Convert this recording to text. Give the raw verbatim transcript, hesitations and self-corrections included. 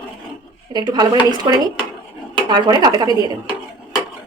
এটা একটু ভালো করে মিক্সড করে নিই, তারপরে কাপে কাপে দিয়ে দেবো।